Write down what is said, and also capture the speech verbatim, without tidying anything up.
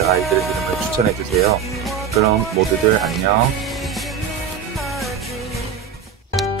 아이들 이름을 추천해주세요. 그럼 모두들 안녕.